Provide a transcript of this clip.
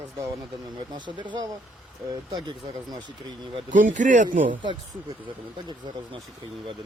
Постраждала на даний момент наша держава, так як зараз в нашій країні введено Конкретно. Так, слухайте зараз, так як зараз в нашій країні введено.